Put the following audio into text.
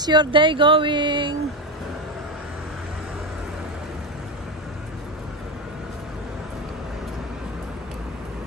Your day going?